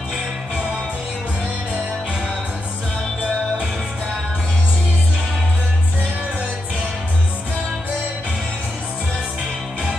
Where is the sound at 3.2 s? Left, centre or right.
Centre.